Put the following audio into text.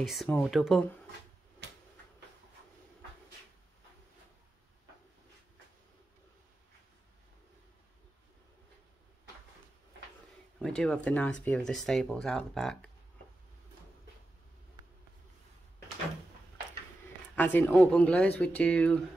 A small double. We do have the nice view of the stables out the back. As in all bungalows, we do